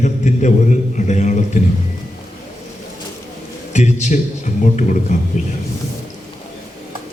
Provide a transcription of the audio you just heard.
സ്നേഹത്തിന്റെ ഒരു അടയാളത്തിന് തിരിച്ച് അങ്ങോട്ട് കൊടുക്കാൻ വയ്യ.